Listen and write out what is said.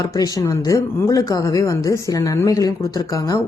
Corporation வந்து உங்களுக்காகவே வந்து சில நன்மைகளையும் கொடுத்துருக்காங்க.